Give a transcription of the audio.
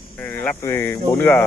Lắp 4G.